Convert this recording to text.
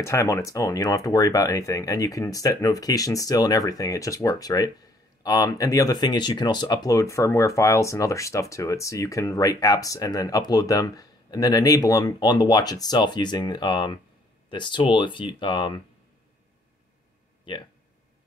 Time on its own. You don't have to worry about anything, and you can set notifications still and everything. It just works, right? And the other thing is you can also upload firmware files and other stuff to it. So you can write apps and then upload them and then enable them on the watch itself using this tool. If you, yeah.